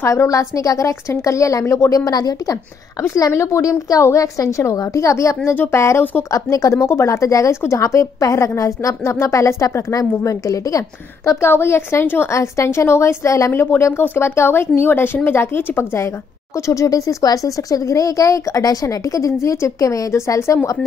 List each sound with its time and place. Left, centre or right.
0.0 s a woman's voice: left
2.0 s speech: left
3.2 s a woman's voice: left
6.3 s a woman's voice: left
11.2 s a woman's voice: left
12.3 s a woman's voice: left
13.5 s a woman's voice: left
16.5 s a woman's voice: left